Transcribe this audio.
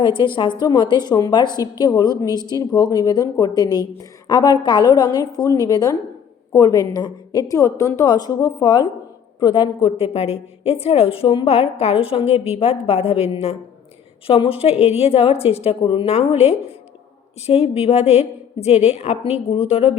হয়েছে, শাস্ত্র মতে সোমবার শিবকে হলুদ মিষ্টির ভোগ নিবেদন করতে নেই। আবার কালো রঙের ফুল নিবেদন করবেন না, এটি অত্যন্ত অশুভ ফল প্রদান করতে পারে। এছাড়াও সোমবার কারো সঙ্গে বিবাদ বাঁধাবেন না, সমস্যা এড়িয়ে যাওয়ার চেষ্টা করুন, না হলে সেই বিবাদের জেরে আপনি গুরুতর।